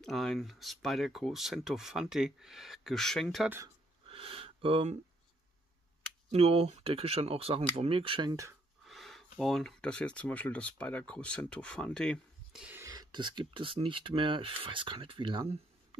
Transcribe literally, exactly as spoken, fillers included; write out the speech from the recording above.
Ein Spyderco Centofante geschenkt hat. Ähm, jo, der kriegt dann auch Sachen von mir geschenkt. Und das jetzt zum Beispiel das Spyderco Centofante. Das gibt es nicht mehr. Ich weiß gar nicht, wie lang.